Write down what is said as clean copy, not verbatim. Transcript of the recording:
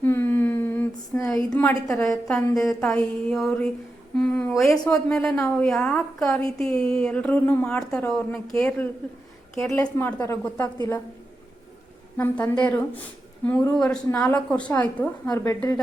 ಇದು ಮಾಡಿದ್ದಾರೆ ತಂದೆ ತಾಯಿ ಅವ್ರಿಗೆ. ವಯಸ್ಸು ಹೋದ್ಮೇಲೆ ನಾವು ಯಾಕೆ ಆ ರೀತಿ ಎಲ್ರೂ ಮಾಡ್ತಾರೋ, ಅವ್ರನ್ನ ಕೇರ್ಲೆಸ್ ಮಾಡ್ತಾರೋ ಗೊತ್ತಾಗ್ತಿಲ್ಲ. ನಮ್ಮ ತಂದೆಯವರು 3 ವರ್ಷ 4 ವರ್ಷ ಆಯಿತು ಅವ್ರು ಬೆಡ್.